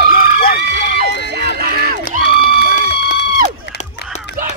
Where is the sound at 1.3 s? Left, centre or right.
Right.